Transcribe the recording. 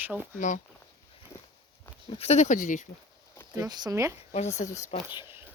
No. Wtedy chodziliśmy. No w sumie. Można sobie tu spać.